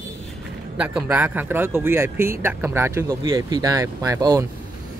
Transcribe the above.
ដាក់កាមេរ៉ាខាងក្រោយក៏ VIP ដាក់កាមេរ៉ាជើងក៏ VIP ដែរពុកម៉ែបងប្អូន។